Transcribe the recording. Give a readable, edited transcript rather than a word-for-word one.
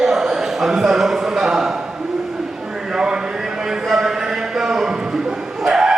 అది సార్ ఒప్పుకుంటా. ಯಾವ నీవేమో సార్.